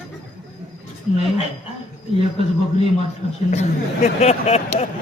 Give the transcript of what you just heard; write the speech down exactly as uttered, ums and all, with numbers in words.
नाही, एकच बकरी मात्र चिंता नाही.